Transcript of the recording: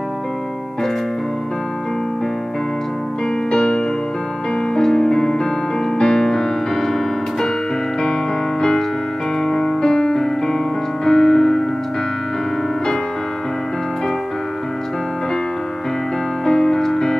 (no speech)